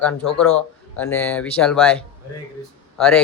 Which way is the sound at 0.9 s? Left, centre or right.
Centre.